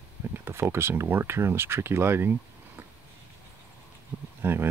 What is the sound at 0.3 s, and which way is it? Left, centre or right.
Speech, right.